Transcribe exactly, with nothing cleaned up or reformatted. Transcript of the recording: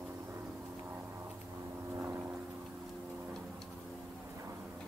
(no speech)